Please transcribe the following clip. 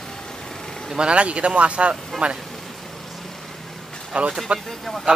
Di mana lagi kita mau asal kemana? Kalau cepet.